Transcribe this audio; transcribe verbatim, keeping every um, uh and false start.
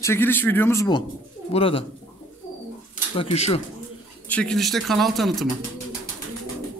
Çekiliş videomuz bu. Burada. Bakın şu. Çekilişte kanal tanıtımı.